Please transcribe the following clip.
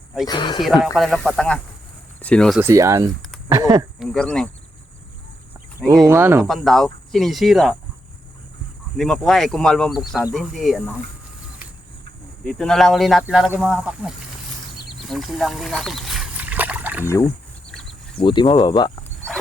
Ay sinisira yung kanilang patanga. Sinususian. Oo, yung garne. Oo nga, no. Pandaw, sinisira. Hindi makuha eh, kung mahal buksan, di, hindi ano. Dito na lang uli natin lalagay mga kapakners. Ayusin lang uli natin. Yun. Buti mababa.